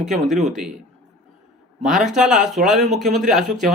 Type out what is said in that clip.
मुख्यमंत्री होते. महाराष्ट्राला 16वे मुख्यमंत्री अशोक चव्हाण.